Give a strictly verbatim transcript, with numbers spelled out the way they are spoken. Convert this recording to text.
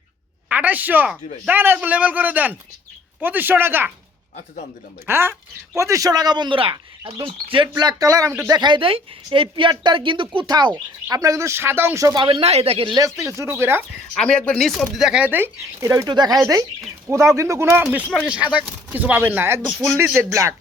আঠাশশো। জি ভাই। দেন, এক লেভেল করে দেন, পঁচিশশো টাকা। আচ্ছা, দাম দিলাম ভাই। হ্যাঁ, পঁচিশশো টাকা বন্ধুরা, একদম jet black colour. আমি একটু দেখাই দেই, এই পিয়ারটার কিন্তু কোথাও আপনার কিন্তু সাদা অংশ পাবেন না। এই দেখেন, লেজ থেকে শুরু করে আমি একবার নিচ অব্দি দেখাই দেই, এটা একটু দেখাই দেই, কোথাও কিন্তু কোনো মিসমার্কিং সাদা কিছু পাবেন না, একদম fully jade black.